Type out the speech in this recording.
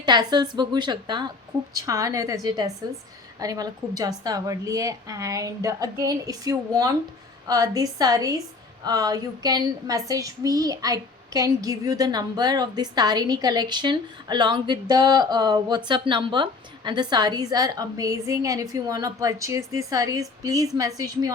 Tassels बघू शकता, खूप छान आहे त्याचे टॅसल्स आणि मला खूप जास्त आवडली आहे. And again, if you want this sarees, you can message me. I can give you the number of this Tarini collection along with the WhatsApp number, and the sarees are amazing. And if you want to purchase these sarees, please message me.